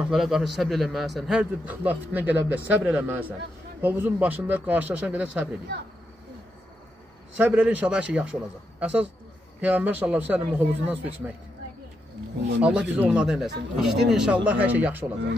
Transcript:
Günahlara qarşı səbr eləməlisən. Hər cür ixtilaf, fitnə gələ bilər, səbr eləməlisən. Hovuzun başında qarşılaşan qədər səbr eləyin. Səbr elə, inşallah hər şey yaxşı olacaq. Əsas Peyğəmbər sallallahu əleyhi və səlləmin hovuzundan su içməkdir. Allah bizi onlardan eləsin. İçdin inşallah hər şey yaxşı olacaq.